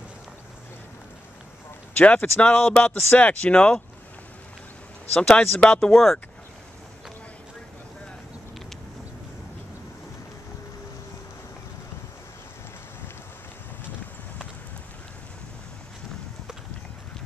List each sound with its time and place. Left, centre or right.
2.0 s speech: left
2.4 s speech: centre
5.1 s speech: centre